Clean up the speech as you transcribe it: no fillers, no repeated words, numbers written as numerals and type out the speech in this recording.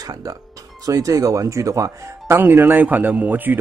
产的。所以这个玩具的话，当年的那一款的模具。